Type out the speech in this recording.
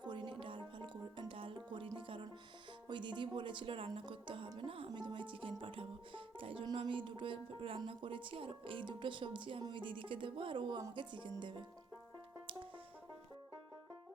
করিনি, ডাল ফাল ডাল করিনি, কারণ ওই দিদি বলেছিল রান্না করতে হবে না, আমি তোমায় চিকেন পাঠাবো। তাই জন্য আমি দুটো রান্না করেছি, আর এই দুটো সবজি আমি ওই দিদিকে দেবো আর ও আমাকে চিকেন দেবে।